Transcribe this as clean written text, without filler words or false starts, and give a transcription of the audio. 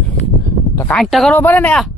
તો કાંઈક તો કરવો પડે ને. આ.